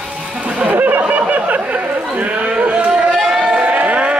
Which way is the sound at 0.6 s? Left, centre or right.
Right.